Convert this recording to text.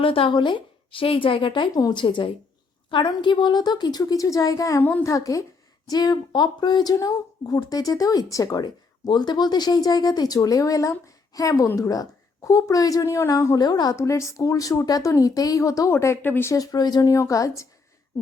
তাহলে সেই জায়গাটায় পৌঁছে যাই। কারণ কি বলো তো, কিছু কিছু জায়গা এমন থাকে যে অপ্রয়োজনেও ঘুরতে যেতেও ইচ্ছে করে। বলতে বলতে সেই জায়গাতে চলেও এলাম। হ্যাঁ বন্ধুরা, খুব প্রয়োজনীয় না হলেও রাতুলের স্কুল শুটা তো নিতেই হতো, ওটা একটা বিশেষ প্রয়োজনীয় কাজ।